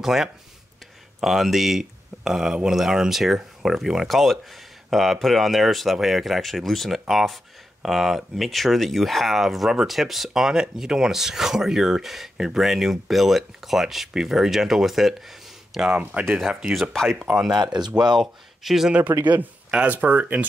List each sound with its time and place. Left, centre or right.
0.0 s speech: centre
16.0 s speech: right
16.3 s speech: centre
16.9 s speech: centre
18.9 s speech: right